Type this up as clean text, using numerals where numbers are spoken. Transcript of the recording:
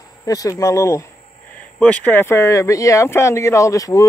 This is my little bushcraft area, but yeah, I'm trying to get all this wood.